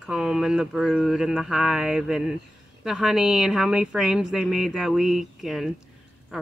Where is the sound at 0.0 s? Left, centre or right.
Centre.